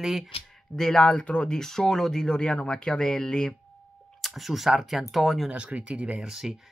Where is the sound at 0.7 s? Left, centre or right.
Centre.